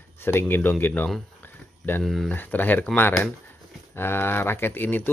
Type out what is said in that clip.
Sering gendong-gendong. Dan terakhir kemarin raket ini tuh.